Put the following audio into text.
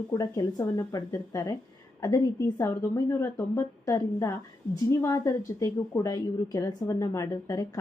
ಕೂಡ ಕೆಲಸವನ್ನು ಪಡೆದಿರ್ತಾರೆ. ಅದೇ ರೀತಿ 1990ರಿಂದ ಜಿನಿವಾದ ಜೊತೆಗೂ ಕೂಡ ಇವರು ಕೆಲಸವನ್ನು ಮಾಡಿರ್ತಾರೆ.